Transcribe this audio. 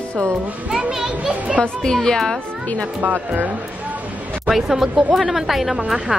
So, pastillas, peanut butter. Okay, so magkukuha naman tayo ng mga